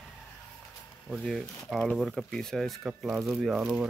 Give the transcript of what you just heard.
और ये all over का पीस है, इसका प्लाजो भी ऑल ओवर।